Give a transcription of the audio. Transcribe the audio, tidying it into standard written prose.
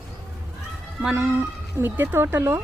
మనం మిద్దె తోటలో.